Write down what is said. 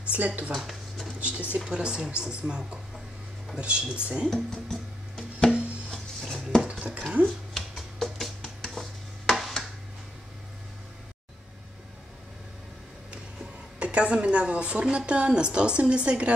След това ще се поръсим с малко брашенце. Правим ето така. Така заминава във фурната на 180 градуса.